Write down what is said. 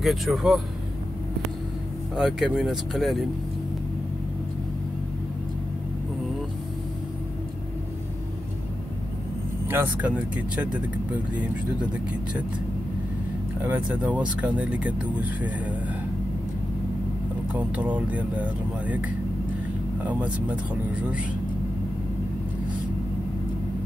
كتشوفوا ها كاميونات قلالين. ها سكانير كيتشد، هذاك الباب اللي مشدود هذاك كيتشد. هذا هو سكانير اللي كدوز فيه ال contrôle ديال الرمايك. هما تما دخلوا جوج.